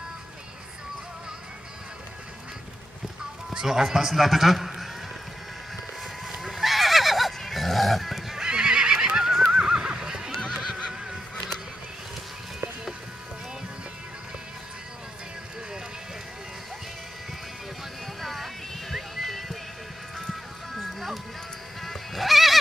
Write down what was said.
So, aufpassen da bitte.